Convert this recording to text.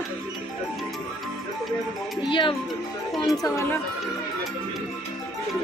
या कौन सा वाला?